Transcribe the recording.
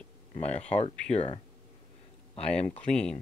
my heart pure. I am clean.